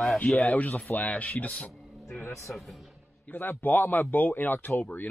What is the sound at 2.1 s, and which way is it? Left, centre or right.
Speech, left.